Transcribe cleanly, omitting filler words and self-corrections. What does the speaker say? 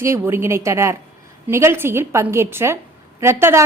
ஒருங்கிணைத்தனர். நிகழ்ச்சியில் பங்கேற்ற இரத்த.